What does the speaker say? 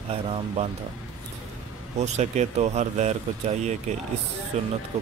एहराम बांधा। हो सके तो हर ज़ायर को चाहिए कि इस सुन्नत को।